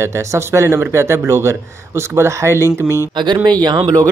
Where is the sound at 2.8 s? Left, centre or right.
Left.